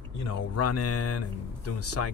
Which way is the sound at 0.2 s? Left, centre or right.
Left.